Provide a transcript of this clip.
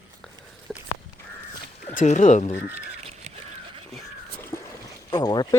ചെറുതാന്ന് തോന്നുന്നു. ആ കുഴപ്പമില്ല.